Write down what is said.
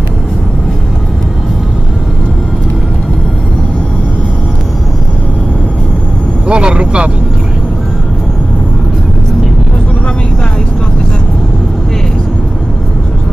Tuolla on Rukatunturi. Olisi ollut Rami hyvä istua tässä ees.